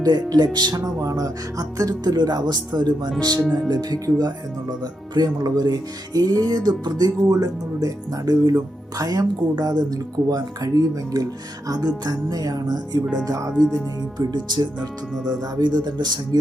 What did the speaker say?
ലക്ഷണമാണ് അത്തരത്തിലൊരവസ്ഥ ഒരു മനുഷ്യന് ലഭിക്കുക എന്നുള്ളത്. പ്രിയമുള്ളവരെ, ഏത് പ്രതികൂലങ്ങളുടെ നടുവിലും ഭയം കൂടാതെ നിൽക്കുവാൻ കഴിയുമെങ്കിൽ അത് തന്നെയാണ് ഇവിടെ ദാവീദിനെയും പിടിച്ച് നിർത്തുന്നത്. ദാവീദ് തന്റെ